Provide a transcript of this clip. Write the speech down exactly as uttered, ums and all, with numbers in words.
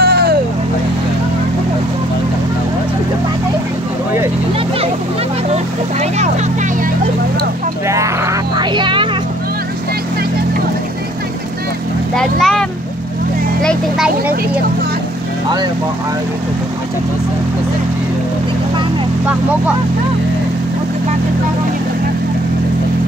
ដែលឡែមលេខទាំងដៃនៅទៀត អត់ទេបងឲ្យវាទៅចាំមើលសិនបើសិនជា បោះមុខ។